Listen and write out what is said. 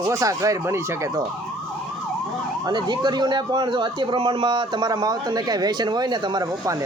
ઓછા કર બની શકે તો. અને દીકરીઓને પણ જો અતિ પ્રમાણમાં તમારા માવતરને કાંઈ વ્યસન હોય ને તમારા પપ્પાને.